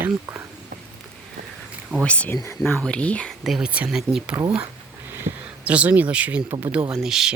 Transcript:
Ось він на горі, дивиться на Дніпро. Зрозуміло, що він побудований ще.